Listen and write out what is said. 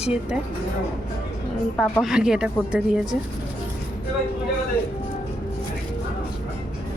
পাপা আমাকে এটা করতে দিয়েছে।